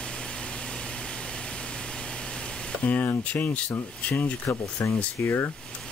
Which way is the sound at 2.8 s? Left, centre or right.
Left.